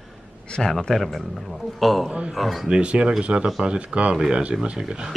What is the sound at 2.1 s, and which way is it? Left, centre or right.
Speech, right.